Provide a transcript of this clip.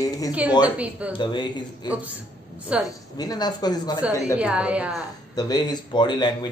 His kill the people. The way his Oops. Sorry. Villain, of course, is gonna kill the people. Yeah. The way his body language.